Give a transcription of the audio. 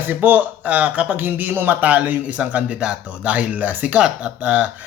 Kasi po, kapag hindi mo matalo yung isang kandidato dahil sikat at